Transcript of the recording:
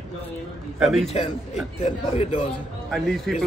And these 10, 8, 10, probably a dozen. And these people.